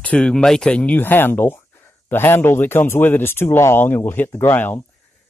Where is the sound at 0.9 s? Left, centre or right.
Left.